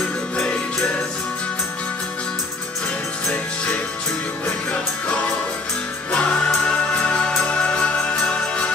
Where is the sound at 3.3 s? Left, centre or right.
Centre.